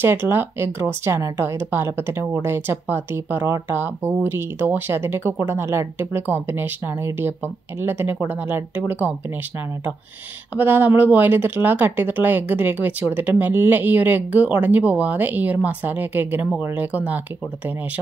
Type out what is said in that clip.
ആയിട്ടുള്ള എഗ് റോസ്റ്റാണ് കേട്ടോ. ഇത് പാലപ്പത്തിന്റെ കൂടെ ചപ്പാത്തി, പൊറോട്ട, പൂരി, ദോശ അതിന്റെയൊക്കെ കൂടെ നല്ല അടിപൊളി കോമ്പിനേഷനാണ്. ഇടിയപ്പം എല്ലാത്തിന്റെ കൂടെ നല്ല അടിപൊളി കോമ്പിനേഷനാണ് കേട്ടോ. അപ്പോൾ അതാ നമ്മൾ ബോയിൽ ചെയ്തിട്ടുള്ള കട്ട് ചെയ്തിട്ടുള്ള എഗ്ഗ് ഇതിലേക്ക് വെച്ച് കൊടുത്തിട്ട് മെല്ലെ ഈ ഒരു എഗ്ഗ് ഉടഞ്ഞു പോവാതെ ഈ ഒരു മസാലയൊക്കെ എഗ്ഗിന് മുകളിലേക്ക് ഒന്നാക്കി കൊടുത്തതിന് ശേഷം.